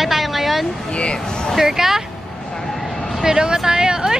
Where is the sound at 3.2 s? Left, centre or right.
Right.